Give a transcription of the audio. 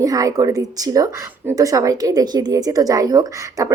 High করে দিচ্ছিল। তো সবাইকেই দেখিয়ে দিয়েছি। তো যাই হোক, তারপরে।